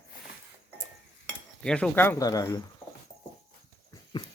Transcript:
કે શું કામ કરવાનું?